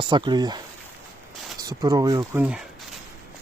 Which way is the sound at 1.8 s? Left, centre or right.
Centre.